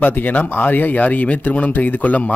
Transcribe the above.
பார்த்தீங்கன்னா ஆர்யா யாரையுமே திருமணம் செய்து கொள்ள